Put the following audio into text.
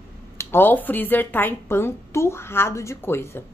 Ó, o freezer tá empanturrado de coisa.